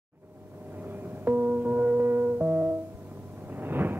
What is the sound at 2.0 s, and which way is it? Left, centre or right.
Music, right.